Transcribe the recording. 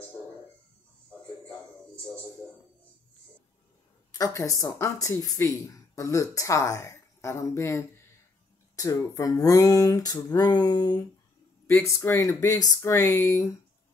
Okay, so Auntie Fee, a little tired. I done been from room to room, big screen to big screen.